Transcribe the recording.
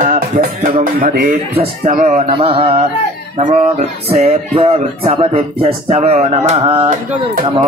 భ్యశ్చ వో నమః. నమో వృక్షేభ్యో వృక్షపతిభ్యశ్చ వో నమః. నమో.